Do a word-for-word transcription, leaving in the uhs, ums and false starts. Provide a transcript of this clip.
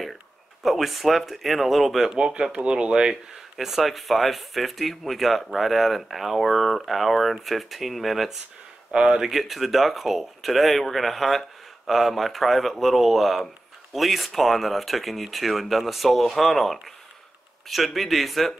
But we slept in a little bit, woke up a little late. It's like five fifty. We got right at an hour, hour and fifteen minutes uh, to get to the duck hole. Today we're gonna hunt uh, my private little um, lease pond that I've taken you to and done the solo hunt on. Should be decent.